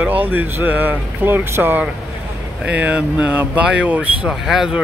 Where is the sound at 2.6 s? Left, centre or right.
Right.